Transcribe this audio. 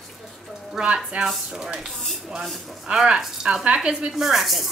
Writes our story. Wonderful. All right, alpacas with maracas.